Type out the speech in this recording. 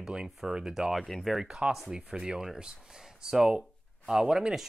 For the dog and very costly for the owners. So what I'm going to